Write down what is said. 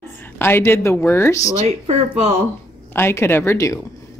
I did the worst. Light purple. I could ever do.